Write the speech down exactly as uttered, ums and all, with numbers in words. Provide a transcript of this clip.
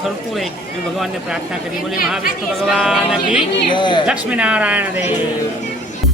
ફરતું રહે એવી ભગવાનને પ્રાર્થના કરી. બોલે મહાવિષ્ણુ ભગવાન કી, લક્ષ્મીનારાયણ દેવ.